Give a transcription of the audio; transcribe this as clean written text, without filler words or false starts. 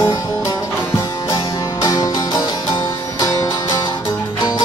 (no speech)